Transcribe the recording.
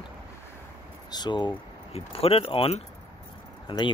So you put it on and then you